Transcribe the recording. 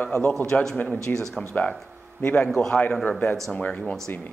A local judgment when Jesus comes back. Maybe I can go hide under a bed somewhere. He won't see me.